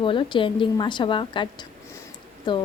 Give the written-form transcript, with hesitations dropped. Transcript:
বলো ট্রেন্ডিং মাসাবা কাট। তো।